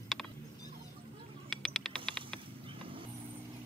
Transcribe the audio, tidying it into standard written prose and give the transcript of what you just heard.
(no speech)